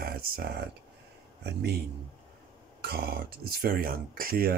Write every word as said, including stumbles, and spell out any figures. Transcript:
Sad, and mean card. It's very unclear.